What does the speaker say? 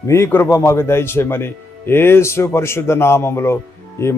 మీ కృప మాకు దయచేయమని యేసు పరిశుద్ధ నామములో ఈ